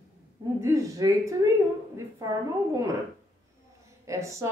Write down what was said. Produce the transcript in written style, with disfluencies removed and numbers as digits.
De jeito nenhum, de forma alguma. É só.